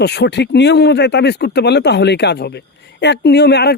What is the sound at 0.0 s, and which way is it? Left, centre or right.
Speech, left.